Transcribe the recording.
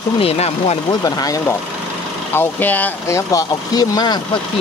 ซุมนี้น้ำฮ้อนบ่มีปัญหาหยังดอก เอาแค่หยังก็เอาครีมมาคี